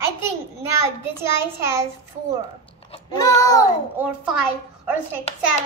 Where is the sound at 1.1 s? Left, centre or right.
Centre.